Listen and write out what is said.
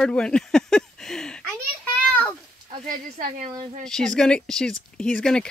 One. I need help. Okay, just a second. Let me finish. He's gonna.